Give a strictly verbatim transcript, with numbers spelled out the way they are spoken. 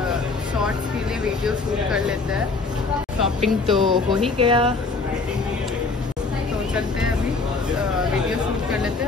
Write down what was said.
Shorts के लिए video shoot कर लेते हैं। शॉपिंग तो हो ही गया, तो चलते हैं अभी वीडियो शूट कर लेते हैं।